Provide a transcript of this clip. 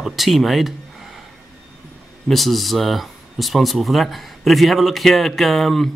Or Tmaid. Mrs. Responsible for that. But if you have a look here,